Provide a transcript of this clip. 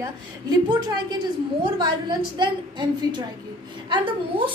Lipotrichate is more virulent than amphitrichate, and the most